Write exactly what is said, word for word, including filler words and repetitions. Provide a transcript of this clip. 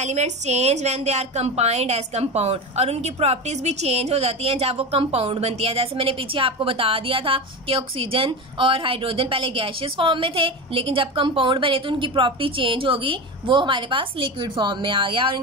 Elements change when they are combined as compound, और उनकी properties भी चेंज हो जाती हैं जब वो कंपाउंड बनती है। जैसे मैंने पीछे आपको बता दिया था कि ऑक्सीजन और हाइड्रोजन पहले गैशियस फॉर्म में थे, लेकिन जब कंपाउंड बने तो उनकी प्रॉपर्टी चेंज होगी, वो हमारे पास लिक्विड फॉर्म में आ गया और।